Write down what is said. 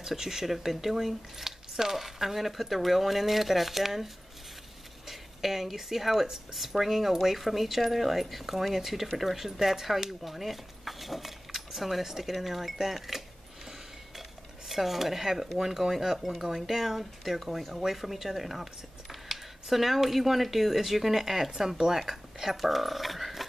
That's what you should have been doing. So I'm going to put the real one in there that I've done. And you see how it's springing away from each other, like going in two different directions? That's how you want it. So I'm going to stick it in there like that. So I'm going to have it one going up, one going down. They're going away from each other in opposites. So now what you want to do is you're going to add some black pepper.